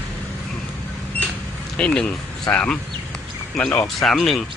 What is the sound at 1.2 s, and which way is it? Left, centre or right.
Cash register, left.